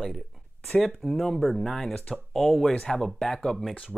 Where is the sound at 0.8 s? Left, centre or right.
Centre.